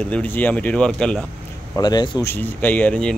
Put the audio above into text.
ധൃതി പിടിച്ച് ചെയ്യാൻ പറ്റിയൊരു വർക്കല്ല, വളരെ സൂക്ഷിച്ച് കൈകാര്യം ചെയ്യേണ്ട.